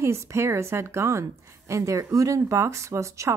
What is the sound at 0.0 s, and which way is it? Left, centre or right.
Speech, right.